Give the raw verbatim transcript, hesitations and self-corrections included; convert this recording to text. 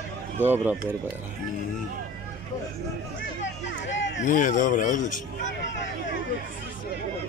Dobra borba je. Mm. Nije dobra, odlično.